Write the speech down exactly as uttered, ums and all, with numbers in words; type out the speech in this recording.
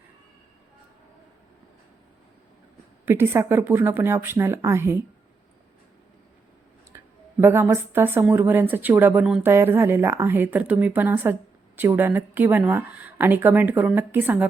पिठी साखर पूर्णपणे ऑप्शनल आहे. बघा, मस्त असा मुरमुऱ्यांचा चिवडा बनवून तयार झालेला आहे. तर तुम्ही पण असा चिवडा नक्की बनवा आणि कमेंट करून नक्की सांगा.